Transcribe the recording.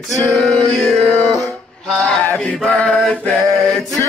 To you. Happy birthday to